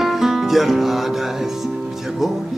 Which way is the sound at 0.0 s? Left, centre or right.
Centre.